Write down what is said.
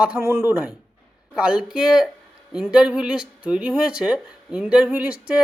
মাথা মুন্ডু নাই। কালকে ইন্টারভিউ লিস্ট তৈরি হয়েছে, ইন্টারভিউ লিস্টে।